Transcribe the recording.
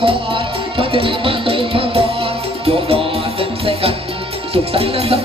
อนมาเดินมาตัวเองมาบอนโยดอนเดินใส่กัน สุขสันต์นะสั